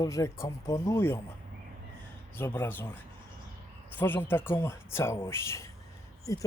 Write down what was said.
Dobrze komponują z obrazem, tworzą taką całość. I to